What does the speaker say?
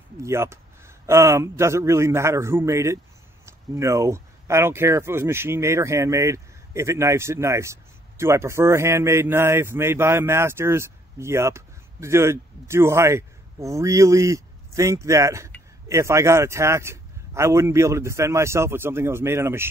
Yup. Does it really matter who made it? No. I don't care if it was machine made or handmade. If it knifes, it knifes. Do I prefer a handmade knife made by a masters? Yup. Do I really think that if I got attacked, I wouldn't be able to defend myself with something that was made on a machine?